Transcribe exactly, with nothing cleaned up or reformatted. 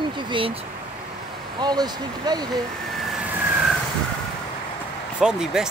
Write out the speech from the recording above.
Vindt. Alles gekregen. Van die beste.